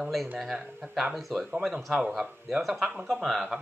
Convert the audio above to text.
ต้องเร่งนะฮะถ้ากราฟไม่สวยก็ไม่ต้องเข้าครับเดี๋ยวสักพักมันก็มาครับ